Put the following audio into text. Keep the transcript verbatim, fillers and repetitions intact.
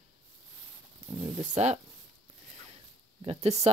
Move this up. Got this side.